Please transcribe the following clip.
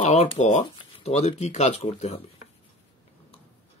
পাওয়ার পর তোমাদের কি কাজ করতে হবে?